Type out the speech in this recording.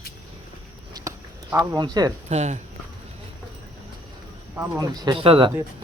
পাল বংশের? হ্যাঁ, পাল বংশের শেষ রাজা।